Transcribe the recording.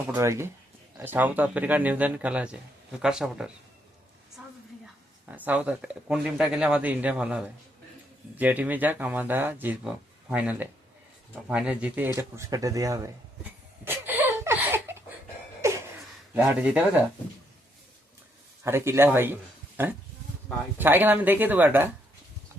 Supporter আর কি। South Africa New Zealand খেলা আছে, তুমি কার সাপোর্টার? সাউথ। কোন টিমটা গেলে আমাদের ইন্ডিয়া ভালো হবে? যে টিমে যাক, আমরা জিতবো ফাইনালে। ফাইনালে জিতে এটা পুরস্কারটা দেওয়া হবে। হাটে যেতে হবে তো? হাটে কিনলে ভাই? হ্যাঁ, সাইকেল আমি দেখিয়ে দেবো একটা।